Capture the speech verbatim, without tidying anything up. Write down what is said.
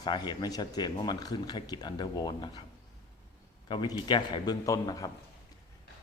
สาเหตุไม่ชัดเจนเพราะมันขึ้นแค่ grid undervolt นะครับ ก็วิธีแก้ไขเบื้องต้นนะครับ